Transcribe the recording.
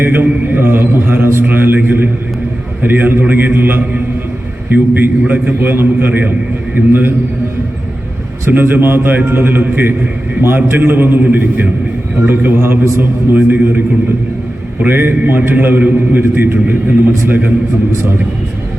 അനേകം മഹാരാഷ്ട്ര അല്ലെങ്കിൽ ഹരിയാന തുടങ്ങിയിട്ടുള്ള UP ഇവിടെയൊക്കെ പോയാൽ നമുക്കറിയാം, ഇന്ന് സുന്നത്ത് ജമാഅത്തായിട്ടുള്ളതിലൊക്കെ മാറ്റങ്ങൾ വന്നുകൊണ്ടിരിക്കുകയാണ്. അവിടെയൊക്കെ വഹാബിസം നുഴഞ്ഞു കയറിക്കൊണ്ട് കുറേ മാറ്റങ്ങൾ അവർ വരുത്തിയിട്ടുണ്ട് എന്ന് മനസ്സിലാക്കാൻ നമുക്ക് സാധിക്കും.